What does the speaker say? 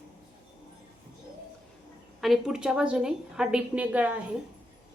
आणि पुढच्या बाजूने हा डीप नेक गळा आहे.